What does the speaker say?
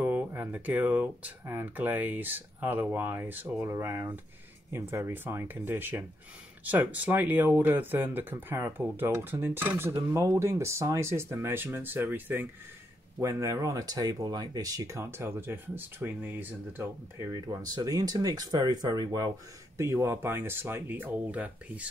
And the gilt and glaze otherwise all around in very fine condition. So slightly older than the comparable Doulton. In terms of the moulding, the sizes, the measurements, everything, when they're on a table like this, you can't tell the difference between these and the Doulton period ones. So they intermix very, very well, but you are buying a slightly older piece.